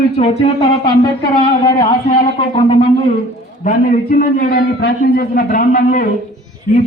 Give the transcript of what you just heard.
వచ్చిన తర్వాత అంబేద్కర్ గారి ఆశయాలకు కొంతమంది దాన్ని విచ్ఛిన్నం చేయడానికి ప్రయత్నం చేసిన బ్రాహ్మణులు ఈ.